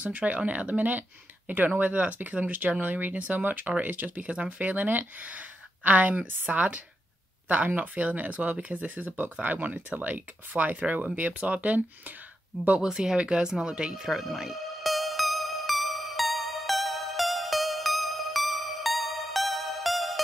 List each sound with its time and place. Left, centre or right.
0.0 s speech: right
12.8 s music: centre